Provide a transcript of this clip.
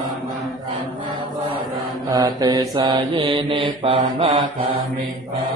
Adesayi nibbānagāmiṃ